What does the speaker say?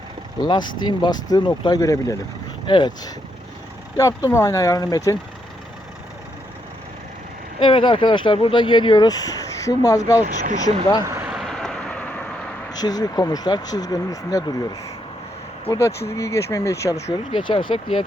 Lastiğin bastığı noktayı görebilelim. Evet. Yaptım aynı ayarını Metin. Evet arkadaşlar, burada geliyoruz. Şu mazgal çıkışında çizgi koymuşlar. Çizginin üstünde duruyoruz. Burada çizgiyi geçmemeye çalışıyoruz. Geçersek diğer